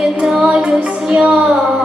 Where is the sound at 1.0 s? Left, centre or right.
Right.